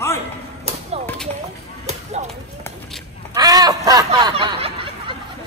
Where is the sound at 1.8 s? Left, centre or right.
Right.